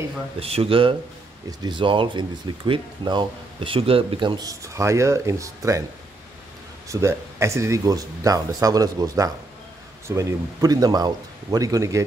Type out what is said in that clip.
The sugar is dissolved in this liquid. Now the sugar becomes higher in strength. So the acidity goes down, the sourness goes down. So when you put in the mouth, what are you going to get?